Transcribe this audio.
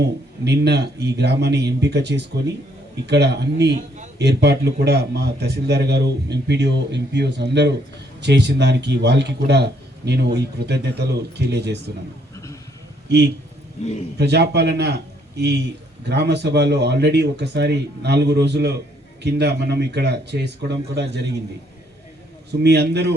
నిన్న ఈ గ్రామాన్ని ఎంపిక చేసుకొని ఇక్కడ అన్ని ఏర్పాట్లు కూడా మా తహసీల్దార్ గారు, ఎంపీడీఓ, ఎంపీఓస్ అందరూ చేసిన దానికి వాళ్ళకి కూడా నేను ఈ కృతజ్ఞతలు తెలియజేస్తున్నాను. ఈ ప్రజాపాలన ఈ గ్రామ సభలో ఆల్రెడీ ఒకసారి 4 రోజుల కింద మనం ఇక్కడ చేసుకోవడం కూడా జరిగింది. సో మీ అందరూ.